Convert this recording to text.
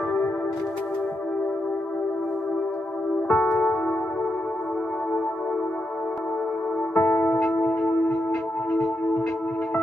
(no speech)